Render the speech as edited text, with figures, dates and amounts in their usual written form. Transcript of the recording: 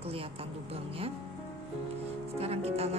Kelihatan lubangnya. Sekarang kita